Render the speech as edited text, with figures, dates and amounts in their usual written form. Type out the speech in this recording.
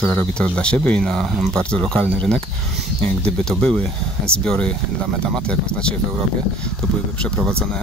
Która robi to dla siebie i na bardzo lokalny rynek. Gdyby to były zbiory dla Metamaty, jak znacie w Europie, to byłyby przeprowadzone